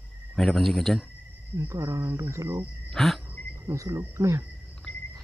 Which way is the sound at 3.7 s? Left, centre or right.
Right.